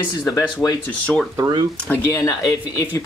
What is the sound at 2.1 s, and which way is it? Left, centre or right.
Speech, left.